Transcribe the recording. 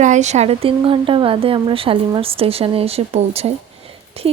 প্রায় 3.5 ঘন্টা বাদে আমরা শালিমার স্টেশনে এসে পৌঁছাই। ঠিক।